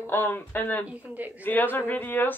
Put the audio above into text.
And then You can take the other videos.